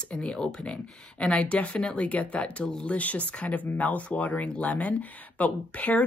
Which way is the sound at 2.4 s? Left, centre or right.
Left.